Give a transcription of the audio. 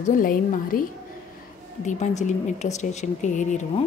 Line மாறி Deepanjali metro ஸ்டேஷனுக்கு ஏறிடுவோம்.